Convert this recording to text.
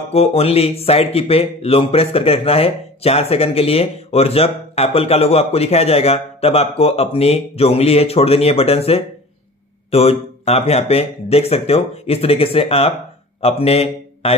आपको only side की पे लॉन्ग प्रेस करके रखना है 4 सेकंड के लिए, और जब एप्पल का लोगो आपको दिखाया जाएगा तब आपको अपनी जो उंगली है छोड़ देनी है बटन से। तो आप यहाँ पे देख सकते हो इस तरीके से आप अपने।